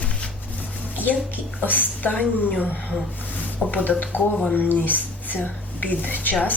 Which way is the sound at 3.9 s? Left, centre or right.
Left.